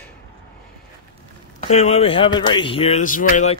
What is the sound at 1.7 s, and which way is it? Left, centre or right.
Speech, left.